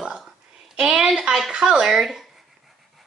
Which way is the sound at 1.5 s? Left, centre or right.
Centre.